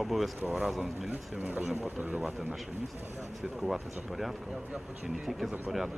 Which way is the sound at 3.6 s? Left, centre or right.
Centre.